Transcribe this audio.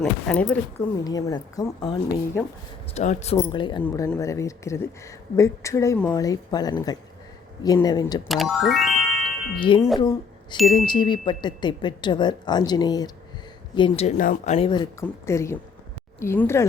அனைவருக்கும் இனிய வணக்கம். ஆன்மீகம் ஸ்டார்ட்ஸ் உங்களை அன்புடன் வரவேற்கிறது. வெற்றிலை மாலை பலன்கள் என்னவென்று பார்ப்போம். என்றும் சிரஞ்சீவி பட்டத்தை பெற்றவர் ஆஞ்சநேயர் என்று நாம் அனைவருக்கும் தெரியும். இன்றளவும்.